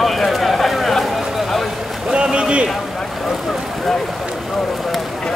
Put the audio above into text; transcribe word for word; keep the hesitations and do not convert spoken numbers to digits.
Come on, Mickey.